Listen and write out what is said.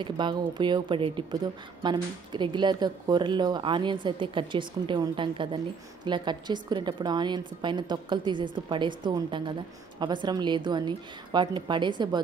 బాగా ఉపయోగపడే టిప్పుతో మనం రెగ్యులర్గా కూరల్లో ఆనియన్స్ అయితే కట్ చేసుకుంటూ ఉంటాం కదండి. ఇలా కట్ చేసుకునేటప్పుడు ఆనియన్స్ పైన తొక్కలు తీసేస్తూ పడేస్తూ ఉంటాం కదా, అవసరం లేదు అని వాటిని పడేసే బదులు.